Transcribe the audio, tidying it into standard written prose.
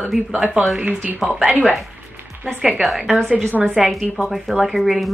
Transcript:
The people that I follow that use Depop. But anyway, let's get going. I also just want to say Depop, I feel like I really